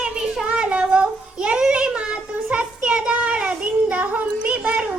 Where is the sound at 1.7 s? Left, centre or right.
Right.